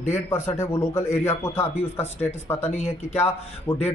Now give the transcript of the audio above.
1.5% है वो local area को था। अभी उसका स्टेटस पता नहीं है कि क्या वो 1.5।